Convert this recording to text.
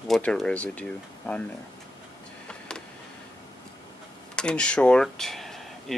Water residue on there. In short,